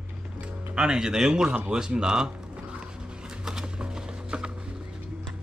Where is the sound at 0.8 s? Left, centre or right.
Centre.